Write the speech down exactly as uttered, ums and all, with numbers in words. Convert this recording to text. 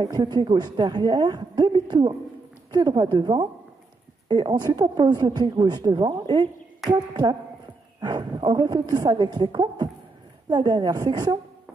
Avec le pied gauche derrière, demi-tour, pied droit devant, et ensuite on pose le pied gauche devant et clap, clap. On refait tout ça avec les comptes. La dernière section.